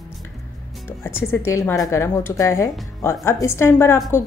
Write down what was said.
तो अच्छे से तेल हमारा गर्म हो चुका है और अब इस टाइम पर आपको